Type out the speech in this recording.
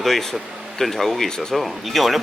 묻어 있었던 자국이 있어서 이게 원래.